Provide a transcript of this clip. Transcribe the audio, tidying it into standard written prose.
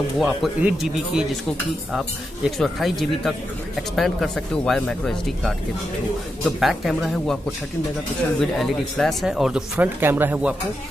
वो आपको 8 GB की है, जिसको कि आप 128 GB तक एक्सपेंड कर सकते हो Y micro SD card के थ्रू। जो बैक कैमरा है वो आपको 13 megapixel with LED flash है और जो फ्रंट कैमरा है वो आपको